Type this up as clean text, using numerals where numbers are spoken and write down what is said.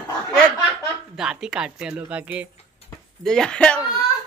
ये दाती काटते हैं लोग आके।